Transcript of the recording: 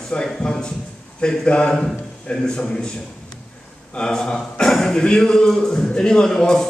Strike, punch, takedown, and submission. If anyone wants